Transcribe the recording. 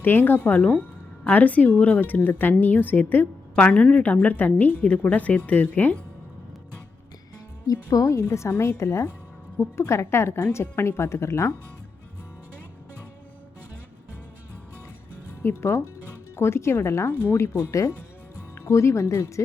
தேங்காய் பாலும் அரிசி ஊற வச்சுருந்த தண்ணியும் சேர்த்து 12 டம்ளர் தண்ணி இது கூட சேர்த்துருக்கேன். இப்போது இந்த சமயத்தில் உப்பு கரெக்டாக இருக்கான்னு செக் பண்ணி பார்த்துக்கலாம். இப்போது கொதிக்க விடலாம். மூடி போட்டு கொதி வந்துருச்சு.